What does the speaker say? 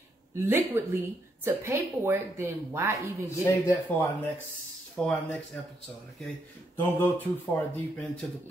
Liquidly to pay for it, then why even get it? Save that for our next episode, okay? Don't go too far deep into the